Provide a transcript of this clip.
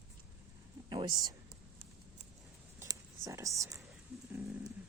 Ось. Зараз.